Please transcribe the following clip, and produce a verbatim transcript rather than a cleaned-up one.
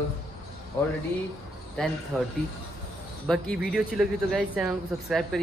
Already ten thirty. बाकी video अच्छी लगी तो गाइस चैनल को सब्सक्राइब करिए।